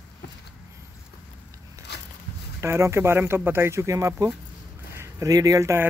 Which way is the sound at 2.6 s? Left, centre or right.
Right.